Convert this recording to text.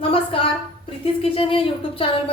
नमस्कार, प्रीतीज किचन या यूट्यूब चॅनलमध्ये.